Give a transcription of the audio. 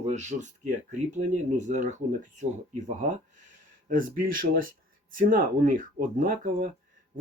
Жорстке кріплення, ну, за рахунок цього і вага збільшилась. Ціна у них однакова.